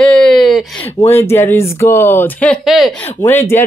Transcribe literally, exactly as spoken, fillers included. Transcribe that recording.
When there is God, when there.